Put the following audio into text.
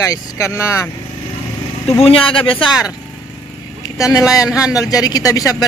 Guys, karena tubuhnya agak besar. Kita nelayan handal, jadi kita bisa.